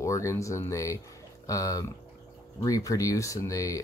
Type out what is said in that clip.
Organs, and they reproduce, and they